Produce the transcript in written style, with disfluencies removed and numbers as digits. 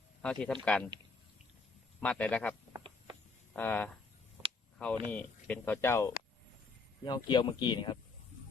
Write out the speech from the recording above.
เฮาที่ทำการ มัดได้แล้วครับ เขานี่เป็นข้าวเจ้า ที่เราเกี่ยวเมื่อกี้นี่ครับ